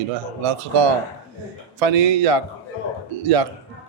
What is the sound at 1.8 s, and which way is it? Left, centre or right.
Speech, right.